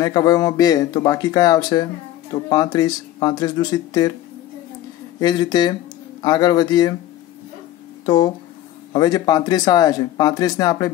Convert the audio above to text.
એક અવયવમાં 2, તો બાકી કયા આવશે? તો 35, 35 દુ 70. એ જ રીતે આગળ વધીએ તો હવે જે 35 આવ્યા છે, 35ને આપણે